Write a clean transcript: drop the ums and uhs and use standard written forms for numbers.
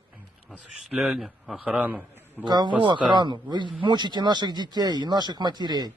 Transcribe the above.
Осуществляли охрану Кого блокпоста. Охрану? Вы мучите наших детей и наших матерей.